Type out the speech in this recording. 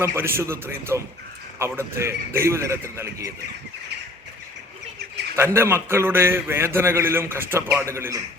പരിശുദ്ധ ത്രിത്വം അവിടുത്തെ ദൈവജനത്തിന് നൽകിയത്. തന്റെ മക്കളുടെ വേദനകളിലും കഷ്ടപ്പാടുകളിലും.